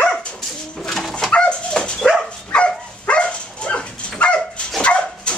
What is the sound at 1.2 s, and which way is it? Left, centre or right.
Dog, centre.